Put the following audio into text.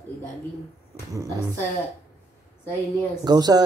Beli daging. Se ini yang Nggak usah.